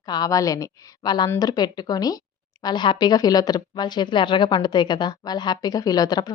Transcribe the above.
కావాలి అని. వాళ్ళందరూ పెట్టుకొని వాళ్ళు హ్యాపీగా ఫీల్ అవుతారు. వాళ్ళ చేతులు ఎర్రగా పండుతాయి కదా, వాళ్ళు హ్యాపీగా ఫీల్ అవుతారు. అప్పుడు.